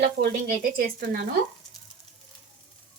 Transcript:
ఇలా ఫోల్డింగ్ అయితే చేస్తున్నాను.